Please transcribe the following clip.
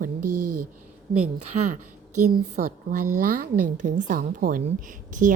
ลดี 1 ค่ะ กินสดวันละ 1-2 ผลเคี้ยว